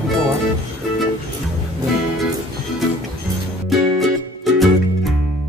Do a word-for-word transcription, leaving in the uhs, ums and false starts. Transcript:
Ito ah.